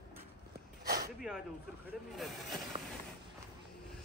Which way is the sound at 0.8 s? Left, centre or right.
Right.